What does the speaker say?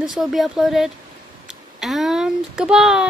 This will be uploaded. And goodbye!